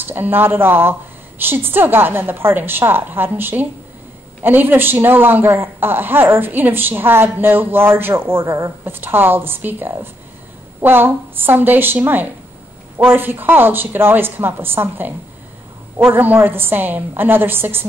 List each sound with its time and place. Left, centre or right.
0.0 s a man's voice: right